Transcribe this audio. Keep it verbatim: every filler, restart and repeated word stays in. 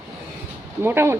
মোটামুটি।